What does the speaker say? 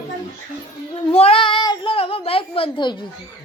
મોડા આયા એટલે હવે બાઈક બંધ થઈ ગયું હતું.